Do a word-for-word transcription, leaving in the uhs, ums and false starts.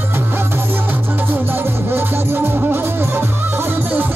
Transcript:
तेरी मुछन सु लगे है जरी मोहे। अरे मैं।